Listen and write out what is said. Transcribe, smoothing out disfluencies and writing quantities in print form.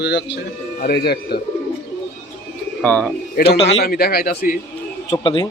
বোঝা যাচ্ছে। আর এই যে একটা। হ্যাঁ, এটার মাটা আমি দেখাইতাছি। চোখটা দিই।